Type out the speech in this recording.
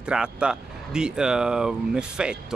Tratta di un effetto.